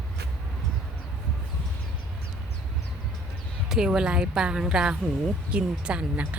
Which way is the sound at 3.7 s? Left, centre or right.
Centre.